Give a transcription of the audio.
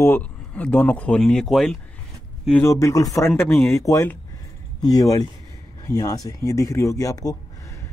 वो दोनों खोलनी है कॉइल। ये जो बिल्कुल फ्रंट में ही है ये कॉइल, ये वाली यहाँ से ये दिख रही होगी आपको।